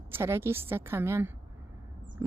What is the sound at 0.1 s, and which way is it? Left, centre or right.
Speech, centre.